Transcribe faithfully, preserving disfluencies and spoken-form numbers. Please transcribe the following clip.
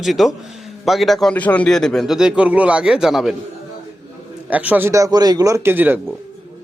পরিচিত, বাকিটা কন্ডিশন দিয়ে নেবেন। যদি এই কোরগুলো লাগে জানাবেন। একশো আশি টাকা করে এগুলোর কেজি রাখবো।